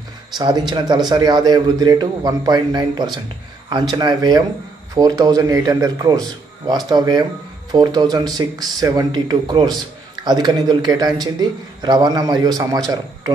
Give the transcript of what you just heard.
సాధించిన తలసరి ఆదాయ వృద్ధి రేటు 1.9%. అంచనా వ్యయం 4,800 క్రోర్స్, వాస్తవ వ్యయం 4,672 క్రోర్స్. అధిక నిధులు కేటాయించింది రవాణా మరియు సమాచారం.